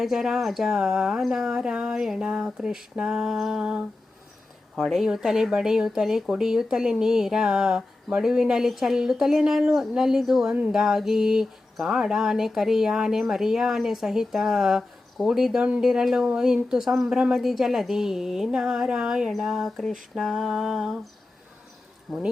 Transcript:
ಗಜರಾಜ ನಾರಾಯಣ ಕೃಷ್ಣ. ಹೊಡೆಯುತ್ತಲೇ ಬಡೆಯುತ್ತಲೇ ಕುಡಿಯುತ್ತಲೇ ನೀರ ಮಡುವಿನಲ್ಲಿ ಚೆಲ್ಲುತ್ತಲೇ ನಲಿದು ಒಂದಾಗಿ ಕಾಡಾನೆ ಕರಿಯಾನೆ ಮರಿಯಾನೆ ಸಹಿತ ಕೂಡಿದೊಂಡಿರಲು ಇಂತು ಸಂಭ್ರಮದಿ ಜಲದಿ ನಾರಾಯಣ ಕೃಷ್ಣ. ಮುನಿ.